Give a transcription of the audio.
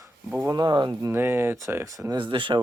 Бо вона не, це, як це, не з дешевого.